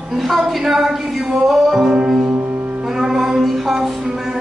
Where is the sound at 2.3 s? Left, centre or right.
Right.